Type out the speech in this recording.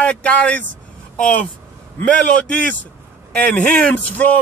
Carries of melodies and hymns from.